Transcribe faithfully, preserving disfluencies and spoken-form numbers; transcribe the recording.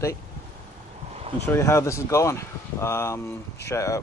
And show you how this is going. Um, shout out.